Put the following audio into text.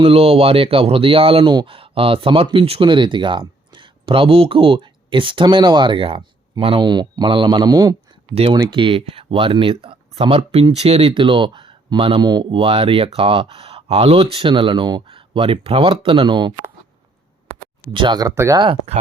వారి యొక్క హృదయాలను సమర్పించుకునే రీతిగా, ప్రభువుకు ఇష్టమైన వారిగా మనల్ని మనము దేవునికి వారిని సమర్పించే రీతిలో మనము వారి యొక్క ఆలోచనలను, వారి ప్రవర్తనను జాగ్రత్తగా.